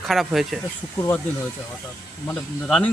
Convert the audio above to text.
খারাপ হয়েছে? এটা শুক্রবার দিন হয়েছে হঠাৎ, মানে রানিং।